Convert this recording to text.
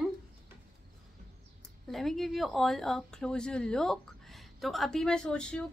Let me give you all a closer look. तो अभी मैं सोच रही हूँ।